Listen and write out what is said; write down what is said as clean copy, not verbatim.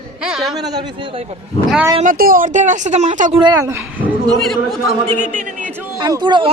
হ্যাঁ, ভাই, আমার তো অর্ধেক রাস্তাতে মাথা ঘুরে গেল। তুমি তো প্রথম দিকে টেনে নিয়েছো। আমি পুরো।